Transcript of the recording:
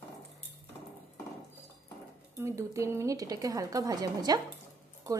আমি 2-3 মিনিট এটাকে হালকা ভাজা ভাজা করে।